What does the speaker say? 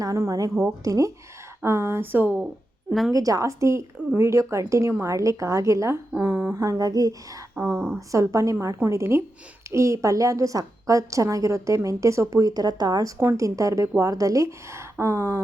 ನಾನು ಮನೆಗೆ ಹೋಗ್ತೀನಿ. ಸೊ ನನಗೆ ಜಾಸ್ತಿ ವೀಡಿಯೋ ಕಂಟಿನ್ಯೂ ಮಾಡಲಿಕ್ಕಾಗಿಲ್ಲ, ಹಾಗಾಗಿ ಸ್ವಲ್ಪನೇ ಮಾಡ್ಕೊಂಡಿದ್ದೀನಿ. ಈ ಪಲ್ಯ ಅಂತೂ ಸಖತ್ ಚೆನ್ನಾಗಿರುತ್ತೆ. ಮೆಂತ್ಯ ಸೊಪ್ಪು ಈ ಥರ ತಾಳ್ಸ್ಕೊಂಡು ತಿಂತಾ ಇರಬೇಕು ವಾರದಲ್ಲಿ.